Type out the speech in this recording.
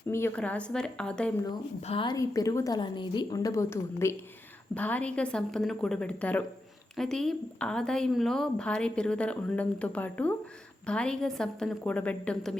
మీ యొక్క రాశివారి ఆదాయంలో భారీ పెరుగుదల అనేది ఉండబోతూ ఉంది. భారీగా సంపదను కూడబెడతారు. అయితే ఆదాయంలో భారీ పెరుగుదల ఉండడంతో పాటు భారీగా సంపదను కూడబెట్టడంతో.